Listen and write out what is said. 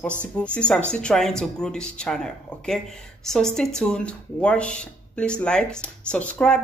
Possible, since I'm still trying to grow this channel. Okay, so stay tuned, watch, please like, subscribe.